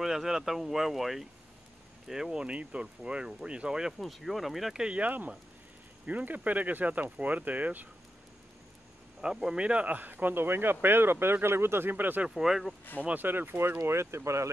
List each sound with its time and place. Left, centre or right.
0.0 s speech: centre
2.4 s speech: right
4.0 s speech: centre
4.7 s speech: centre
5.0 s speech: right
9.2 s speech: centre; by 12.3 s right
12.4 s speech: centre
13.0 s speech: right
13.7 s speech: right